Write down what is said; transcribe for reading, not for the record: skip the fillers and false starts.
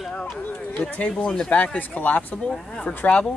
The table in the back is collapsible for travel.